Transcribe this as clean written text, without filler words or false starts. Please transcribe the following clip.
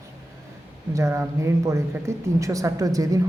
যারা মেরিন পরীক্ষার্থী, 300 ছাত্র যেদিন।